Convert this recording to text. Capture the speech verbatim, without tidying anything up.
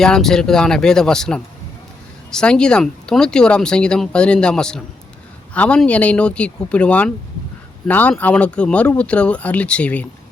தியானம் செய்வதற்கான வேத வசனம் சங்கீதம் தொண்ணூற்றி ஓராம் சங்கீதம் பதினைந்தாம் வசனம். அவன் என்னை நோக்கி கூப்பிடுவான், நான் அவனுக்கு மறு உத்தரவு அருளிச் செய்வேன்.